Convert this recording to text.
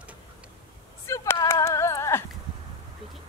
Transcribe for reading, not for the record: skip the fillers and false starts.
Super! Pretty.